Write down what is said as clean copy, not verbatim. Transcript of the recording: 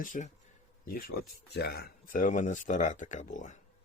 Ніж от ця. Це у мене стара така була.